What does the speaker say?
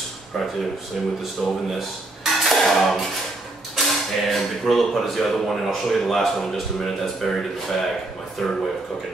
Practically same with the stove and this. And the Grilliput is the other one, and I'll show you the last one in just a minute. That's buried in the bag, my third way of cooking.